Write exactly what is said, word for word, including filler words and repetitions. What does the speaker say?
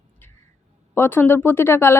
পছন্দের প্রতিটা কালার।